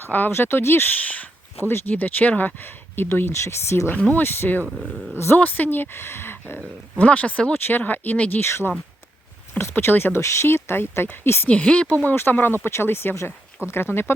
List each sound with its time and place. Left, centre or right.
0.0 s speech: left
3.9 s speech: centre
11.4 s speech: centre
12.0 s speech: left